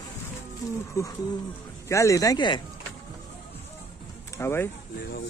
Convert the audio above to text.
क्या लेना है, क्या है? हाँ भाई।